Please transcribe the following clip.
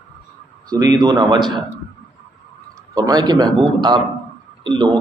तुरीदूना वजह। फरमाया कि महबूब, आप इन लोगों।